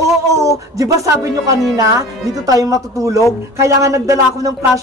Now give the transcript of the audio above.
Oo, di ba sabi nyo kanina, dito tayo matutulog? Kaya nga nagdala ako ng.